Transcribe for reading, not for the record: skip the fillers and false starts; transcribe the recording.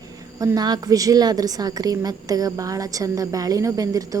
ಒಂದು 4 ವಿಷಿಲ್ ಆದ್ರೆ ಸಾಕ್ರಿ, ಮೆತ್ತಗೆ ಭಾಳ ಚಂದ ಬ್ಯಾಳಿನೂ ಬೆಂದಿರ್ತವೆ.